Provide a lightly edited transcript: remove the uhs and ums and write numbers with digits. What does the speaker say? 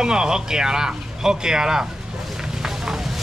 哦，好行啦，好行啦。